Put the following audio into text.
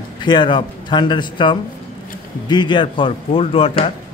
Fear of thunderstorm, desire for cold water.